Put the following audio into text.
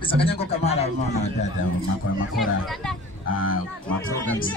Kanyengo kamara, mama na wadada, makora makora ma programs.